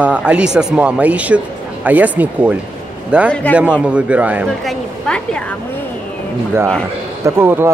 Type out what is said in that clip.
Алиса с мамой ищет, а я с Николь. Да? Только Для мамы выбираем. Только они папе, а мы... Да. Такой вот у нас.